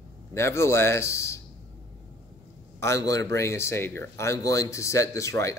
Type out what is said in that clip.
Nevertheless, I'm going to bring a Savior. I'm going to set this right.